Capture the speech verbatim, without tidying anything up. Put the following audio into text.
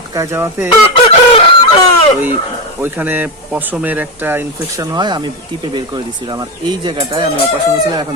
আটকায় যাওয়াতে ওই ওইখানে পশমের একটা ইনফেকশন হয়, আমি টিপে বের করে দিয়েছিলাম। আর এই জায়গাটায় আমি অপারেশন করেছিলাম, এখন।